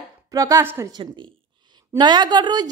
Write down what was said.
ପ୍ରକାଶ କରିଛନ୍ତି। ନୟାଗଡ଼ରୁ।